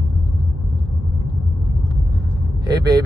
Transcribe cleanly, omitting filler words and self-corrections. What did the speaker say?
Hey, baby.